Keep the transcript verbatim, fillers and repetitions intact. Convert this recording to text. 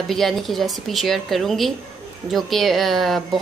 बिरयानी की recipe share करूँगी, जो कि।